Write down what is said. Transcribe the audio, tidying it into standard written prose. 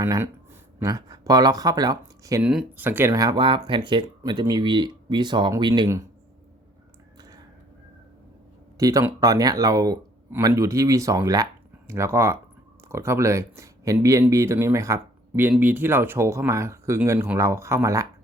ณนั้น นะพอเราเข้าไปแล้วเห็นสังเกตไหมครับว่าแพนเค้กมันจะมี V 2 V 1ที่ต้องตอนนี้เรามันอยู่ที่ V 2อยู่แล้ว แล้วก็กดเข้าไปเลย เห็น BNB ตรงนี้ไหมครับ BNB ที่เราโชว์เข้ามาคือเงินของเราเข้ามาละ